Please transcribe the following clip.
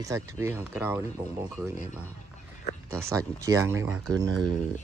សាច់ទ្វារខាងក្រោយនេះបងបងឃើញអីបាទតែសាច់ជាងនេះបាទគឺនៅ។